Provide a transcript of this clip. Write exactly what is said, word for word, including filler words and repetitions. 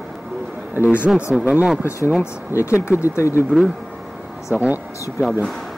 Les jantes sont vraiment impressionnantes. Il y a quelques détails de bleu. Ça rend super bien.